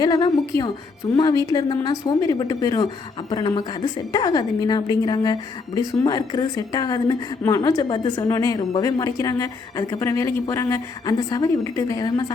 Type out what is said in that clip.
வேலை தான் முக்கியம். சும்மா வீட்டில் இருந்தோம்னா சோம்பேறி பட்டு போயிடும். அப்புறம் நமக்கு அது செட் ஆகாது மீனா அப்படிங்கிறாங்க. அப்படி சும்மா இருக்கிறது செட் ஆகாதுன்னு மனோஜை பார்த்து சொன்னோன்னே ரொம்பவே முறைக்கிறாங்க. அதுக்கப்புறம் வேலைக்கு போகிறாங்க. அந்த சவரி விட்டுட்டு வேகமாக.